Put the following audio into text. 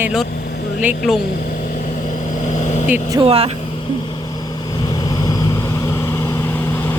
รถเล็กลง ติดชัวร์